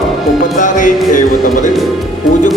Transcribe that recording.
3679 0.